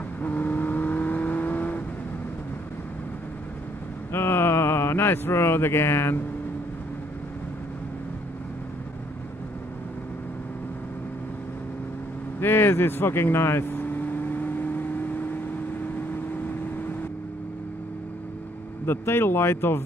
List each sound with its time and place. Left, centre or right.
0.2 s vehicle: left
4.1 s a sound: left
12.4 s vehicle: left
18.9 s speech: left